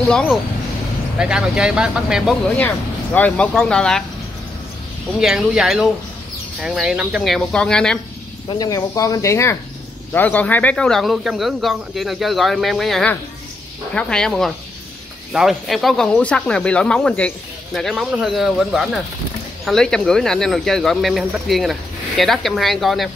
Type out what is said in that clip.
Lón luôn. Đại ca nào chơi bắt mem 4,5 nha. Rồi một con Đà Lạt cũng vàng đuôi dài luôn. Hàng này 500.000 một con nha anh em, 500.000 một con anh chị ha. Rồi còn hai bé cáo đòn luôn, 150 một con, anh chị nào chơi gọi em cả nhà ha. Hát hay á mọi người. Rồi em có con ngũ sắt nè, bị lỗi móng anh chị nè, cái móng nó hơi vểnh vểnh nè, thanh lý 150 nè, anh em nào chơi gọi em thanh tách riêng nè. Chè đất 120 con em.